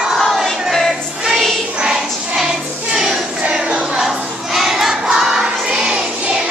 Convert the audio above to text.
Calling birds, 3 French hens, 2 turtle doves, and a partridge in